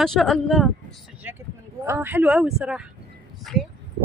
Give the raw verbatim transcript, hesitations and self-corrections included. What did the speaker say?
ما شاء الله. بص الجاكيت من جوه. آه حلو قوي صراحة. بصي.